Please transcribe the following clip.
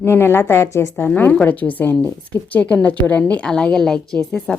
నేను ఎలా తయారు చేస్తానో మీరు కూడా చూసేయండి, స్కిప్ చేయకుండా చూడండి. అలాగే లైక్ చేసి.